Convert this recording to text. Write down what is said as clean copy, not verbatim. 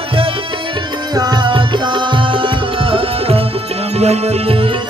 गती आता. यमनी.